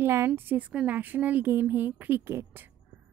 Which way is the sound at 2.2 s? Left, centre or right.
Right.